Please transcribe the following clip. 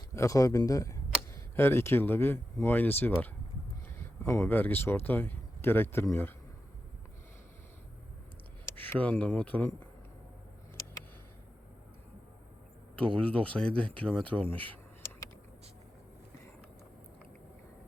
Akabinde her 2 yılda bir muayenesi var. Ama vergi sigorta gerektirmiyor. Şu anda motorun 997 kilometre olmuş.